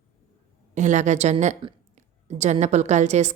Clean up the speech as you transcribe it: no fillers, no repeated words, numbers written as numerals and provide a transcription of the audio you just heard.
ఇలాగ జొన్న పుల్కాలు.